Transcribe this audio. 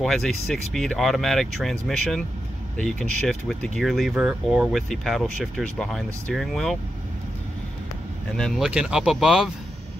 Has a 6-speed automatic transmission that you can shift with the gear lever or with the paddle shifters behind the steering wheel. And then looking up above,